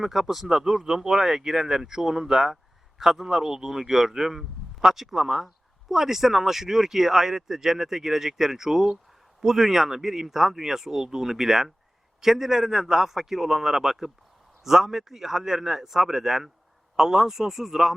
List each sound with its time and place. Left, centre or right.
0.0 s speech: centre